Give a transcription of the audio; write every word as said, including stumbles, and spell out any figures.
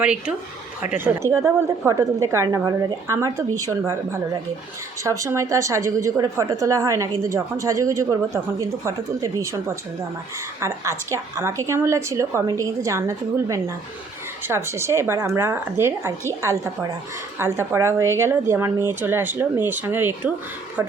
একটু ফটো। সত্যি কথা বলতে ফটো তুলতে কার না ভালো লাগে? আমার তো ভীষণ ভালো লাগে। সব সময় তো আর সাজুগুজু করে ফটো তোলা হয় না, কিন্তু যখন সাজুগুজু করবো তখন কিন্তু ফটো তুলতে ভীষণ পছন্দ আমার। আর আজকে আমাকে কেমন লাগছিল কমেন্টে কিন্তু জানাতে ভুলবেন না। সবশেষে এবার আমাদের আর কি আলতা পরা আলতা পরা হয়ে গেল। দিয়ে আমার মেয়ে চলে আসলো, মেয়ের সঙ্গেও একটু ফটো।